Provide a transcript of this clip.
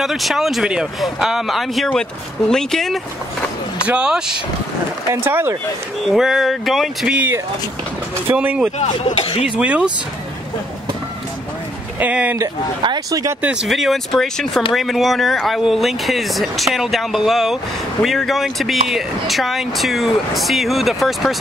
Another challenge video. I'm here with Lincoln, Josh, and Tyler. We're going to be filming with these wheels. And I actually got this video inspiration from Raymond Warner. I will link his channel down below. We are going to be trying to see who the first person